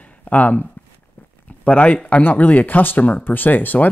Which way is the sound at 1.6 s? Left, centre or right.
Left.